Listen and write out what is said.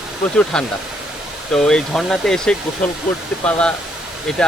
প্রচুর ঠান্ডা। তো এই ঝর্ণাতে এসে গোসল করতে পারা এটা।